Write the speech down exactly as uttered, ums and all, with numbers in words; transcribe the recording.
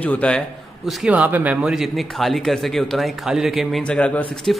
होता है उसकी वहाँ पे मेमोरी जितनी खाली कर सके उतना ही खाली रखे। मीन्स अगर आपके पास सिक्सटी।